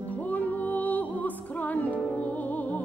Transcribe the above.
Con los grandotes.